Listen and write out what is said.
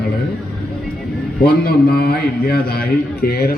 ഒന്നൊന്നായി ഇല്ലാതായി. കേരള.